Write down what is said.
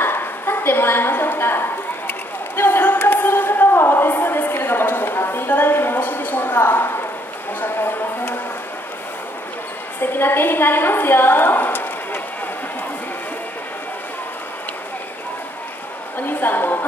立ってもらいましょうか。では参加する方はお手数ですけれども、ちょっと立っていただいてもよろしいでしょうか。申し訳ありません。素敵な景品がありますよ。お兄さんも。